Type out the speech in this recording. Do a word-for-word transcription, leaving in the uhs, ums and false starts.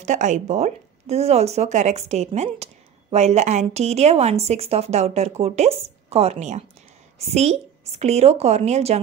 The eyeball. This is also a correct statement, while the anterior one-sixth of the outer coat is cornea. C. Sclerocorneal junction.